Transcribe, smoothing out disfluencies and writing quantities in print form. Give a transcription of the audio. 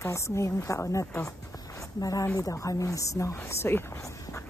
Kasi ngayong taon na to, marami daw kaming snow. So,